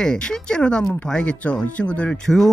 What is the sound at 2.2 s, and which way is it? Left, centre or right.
Speech, centre.